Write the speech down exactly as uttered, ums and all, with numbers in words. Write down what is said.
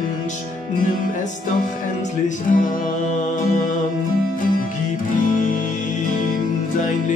Nimm es doch endlich an, gib ihm dein